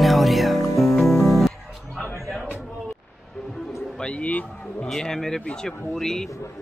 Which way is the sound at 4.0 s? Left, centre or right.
Centre.